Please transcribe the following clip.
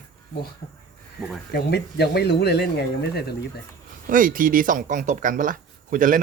บวก บุกไป ยังไม่รู้เลยเล่นไง ยังไม่ใส่ sleeve เลย เฮ้ย TD สองกล่องตบกันปะล่ะคุณจะเล่น